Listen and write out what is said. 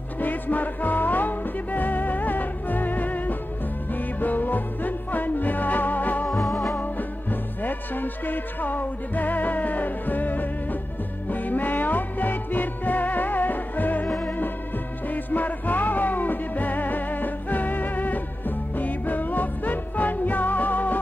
Steeds maar gouden bergen, die beloften van jou. Het zijn steeds gouden bergen, die mij altijd weer tergen. Steeds maar gouden bergen, die beloften van jou.